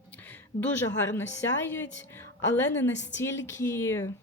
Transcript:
Дуже гарно сяють, але не настільки.